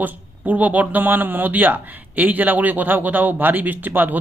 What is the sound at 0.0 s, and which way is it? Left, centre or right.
Speech, right.